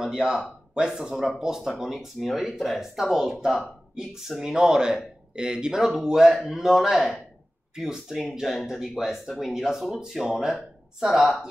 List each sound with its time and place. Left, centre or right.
0.0 s speech: centre
1.1 s speech: centre